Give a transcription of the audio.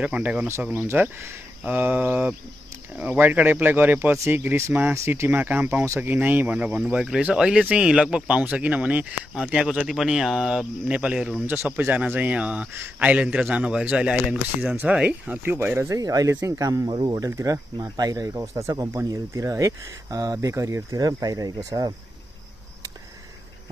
Contact गर्न सक्नुहुन्छ। White card apply गरेपछि ग्रिसमा सिटीमा काम पाउँछ कि नै भनेर भन्नुभएको रहेछ। अहिले चाहिँ लगभग पाउँछ, किनभने त्यहाँको जति पनि नेपालीहरू हुनुहुन्छ सबैजना चाहिँ आइल्यान्डतिर जानुभएको छ। अहिले आइल्यान्डको सिजन छ है, त्यो भएर चाहिँ अहिले चाहिँ कामहरू होटलतिर पाइरहेको अवस्था छ, कम्पनीहरूतिर है, बेकरीहरूतिर पाइरहेको छ।